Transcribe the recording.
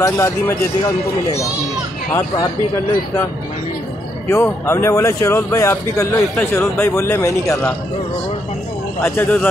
अंदाजी में जीतेगा उनको मिलेगा। आप भी कर लो हिस्सा। क्यों? हमने बोला शहरोज भाई आप भी कर लो हिस्सा, शहरोज भाई बोल रहे मैं नहीं कर रहा। अच्छा, जो।